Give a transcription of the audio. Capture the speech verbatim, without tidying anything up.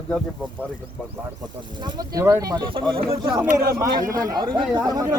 Divide ಮಾಡಿ.